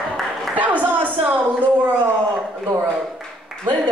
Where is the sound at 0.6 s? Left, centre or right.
Right.